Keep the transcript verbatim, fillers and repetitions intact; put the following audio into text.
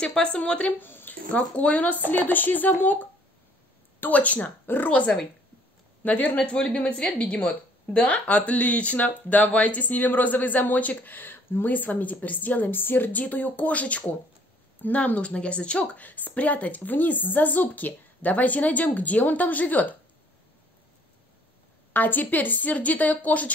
Посмотрим, какой у нас следующий замок. Точно, розовый. Наверное, твой любимый цвет, бегемот? Да? Отлично. Давайте снимем розовый замочек. Мы с вами теперь сделаем сердитую кошечку. Нам нужно язычок спрятать вниз за зубки. Давайте найдем, где он там живет. А теперь сердитая кошечка.